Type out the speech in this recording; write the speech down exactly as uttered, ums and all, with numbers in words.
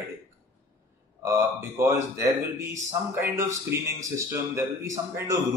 Headache. Uh, because there will be some kind of screening system, there will be some kind of